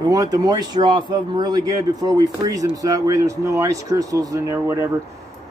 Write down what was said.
We want the moisture off of them really good before we freeze them, so that way there's no ice crystals in there or whatever.